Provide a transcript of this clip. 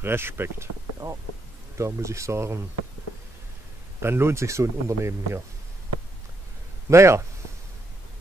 Respekt. Ja. Da muss ich sagen, dann lohnt sich so ein Unternehmen hier. Naja.